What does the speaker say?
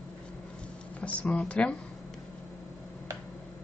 Посмотрим.